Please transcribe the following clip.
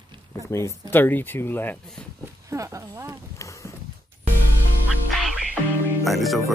Which means 32 laps. A lot.